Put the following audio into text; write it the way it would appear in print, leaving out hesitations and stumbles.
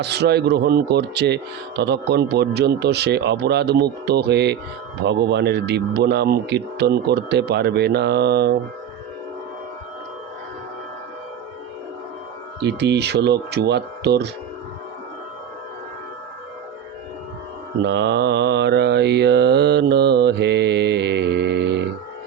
আশ্রয় গ্রহণ করছে, ততক্ষণ পর্যন্ত সে অপরাধমুক্ত হয়ে ভগবানের দিব্য নাম কীর্তন করতে পারবে না। ইতি শ্লোক 74। নারায়ণ হে।